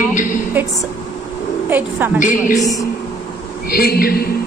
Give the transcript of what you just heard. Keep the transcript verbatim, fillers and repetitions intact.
It's eight family Did. Words. Hid.